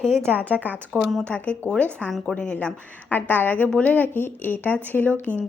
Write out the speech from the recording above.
যা যা কাজকর্ম থাকে করে স্নান করে নিলাম। আর তার আগে বলে রাখি, এটা ছিল কিন্তু।